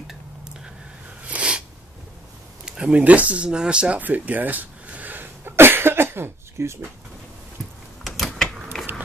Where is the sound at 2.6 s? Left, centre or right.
Centre; by 6.7 s right.